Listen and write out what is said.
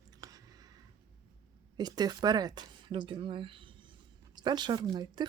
Йти вперед, любі мої. Перша руна — йти.